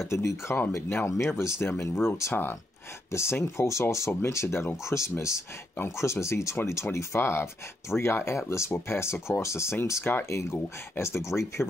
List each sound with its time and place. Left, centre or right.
0.1 s speech: left